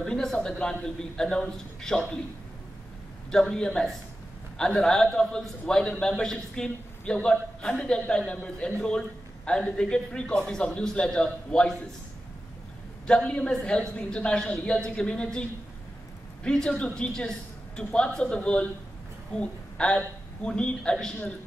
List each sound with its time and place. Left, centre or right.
0.0 s a man's voice: centre
3.3 s a man's voice: centre
13.0 s a man's voice: centre
16.4 s a man's voice: centre